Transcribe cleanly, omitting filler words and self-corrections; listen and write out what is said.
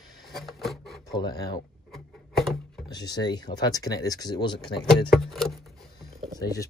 Pull it out. As you see, I've had to connect this because it wasn't connected. So you just